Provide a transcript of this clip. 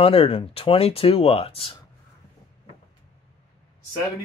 122 watts. 70.